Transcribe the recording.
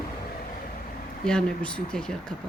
Yarın öbürsünü tekrar kapat.